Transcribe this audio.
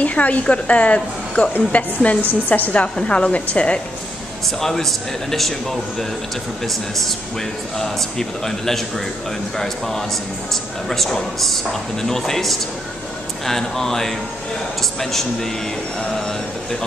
How you got investment and set it up and how long it took. So I was initially involved with a different business with some people that owned a leisure group, owned various bars and restaurants up in the northeast. And I just mentioned the